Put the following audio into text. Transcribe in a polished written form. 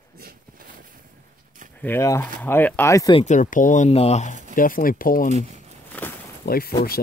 Yeah, I think they're pulling, definitely pulling life force.